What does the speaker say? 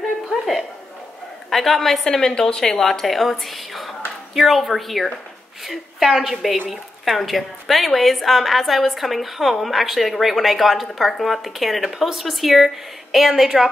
Where did I put it? I got my cinnamon dolce latte. Oh, it's here. You're over here. Found you, baby. Found you. But anyways, as I was coming home, actually like right when I got into the parking lot, the Canada Post was here and they dropped